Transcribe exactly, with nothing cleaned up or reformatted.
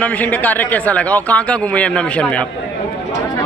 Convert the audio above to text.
Yamuna mission का कार्य कैसा लगा और कहाँ कहाँ घूमे यमुना मिशन में आप?